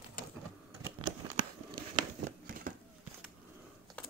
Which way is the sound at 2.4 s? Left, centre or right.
Right.